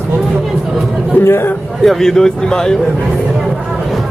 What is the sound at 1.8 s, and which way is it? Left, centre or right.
Speech, centre.